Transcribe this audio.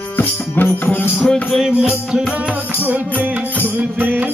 गोकुल खोजे मथुरा खोजे खोजे।